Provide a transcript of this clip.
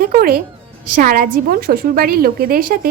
করে সারা জীবন শ্বশুরবাড়ির লোকেদের সাথে।